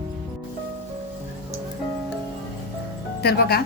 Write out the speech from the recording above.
तर बघा.